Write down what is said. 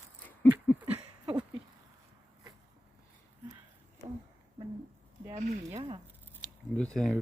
Men det er mye. Du trenger jo.